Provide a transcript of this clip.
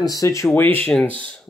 Situations